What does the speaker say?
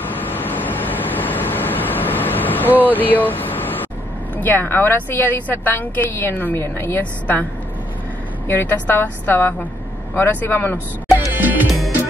Oh, Dios. Ya, ahora sí ya dice tanque lleno, miren, ahí está. Y ahorita estaba hasta abajo. Ahora sí, vámonos.